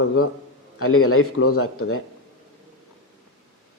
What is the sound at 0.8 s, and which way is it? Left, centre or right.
A man's voice, left.